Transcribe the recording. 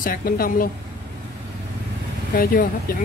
Sạc bên trong luôn. Ok chưa, hấp dẫn.